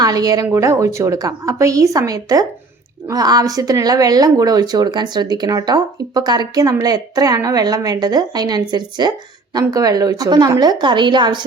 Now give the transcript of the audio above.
നാളികേരം കൂടെ ഒഴിച്ചു കൊടുക്കാം. അപ്പോൾ ഈ സമയത്ത് ആവശ്യത്തിനുള്ള വെള്ളം കൂടെ ഒഴിച്ചു കൊടുക്കാൻ ശ്രദ്ധിക്കണം കേട്ടോ. ഇപ്പോൾ കറിക്ക് നമ്മൾ എത്രയാണോ വെള്ളം വേണ്ടത് അതിനനുസരിച്ച് നമുക്ക് വെള്ളം ഒഴിച്ചു. അപ്പോൾ നമ്മൾ കറിയിൽ.